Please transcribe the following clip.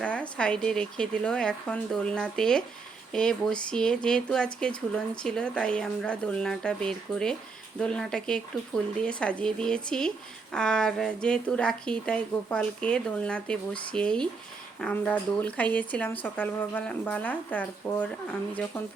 সাইডে রেখে দিল। এখন দোলনাতে বসিয়ে, যেহেতু আজকে ঝুলন ছিল তাই আমরা দোলনাটা বের করে দোলনাটাকে একটু ফুল দিয়ে সাজিয়ে দিয়েছি। আর যেহেতু রাখি তাই গোপালকে দোলনাতে বসিয়েই আমরা দোল খাইয়েছিলাম সকালবেলা। তারপর আমি যখন